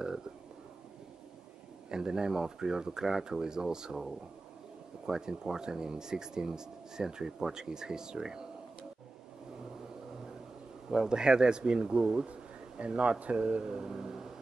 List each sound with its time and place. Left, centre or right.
1.9 s speech: centre
10.9 s speech: centre